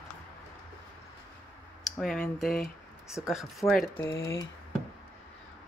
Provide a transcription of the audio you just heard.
Obviamente su caja fuerte.